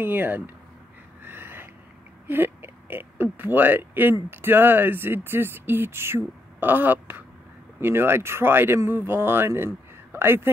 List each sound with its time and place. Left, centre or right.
0.0 s speech: right
1.2 s a sound: right
2.2 s speech: right